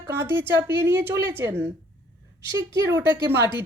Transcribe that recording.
কাঁধে চাপিয়ে নিয়ে চলেছেন। শিগগির ওটাকে মাটি।